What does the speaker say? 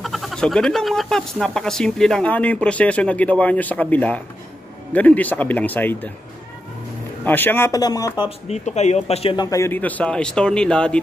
So ganun lang mga paps, napakasimple lang. Ano yung proseso na ginawa nyo sa kabila, ganun din sa kabilang side. Siya nga pala mga paps, dito kayo, pasyal lang kayo dito sa store nila. Dito.